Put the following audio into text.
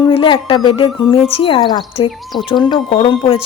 মিলে একটা বেডে ঘুমিয়েছি। আর রাত্রে প্রচণ্ড গরম পড়েছে।